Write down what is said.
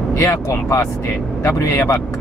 エアコン、パワステ、ダブルエアバッグ。